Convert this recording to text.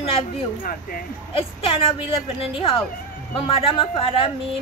Nephew. It's 10 of we living in the house. My mother, my father, me,